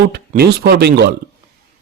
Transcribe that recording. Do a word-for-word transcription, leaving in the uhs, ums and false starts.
News for Bengal.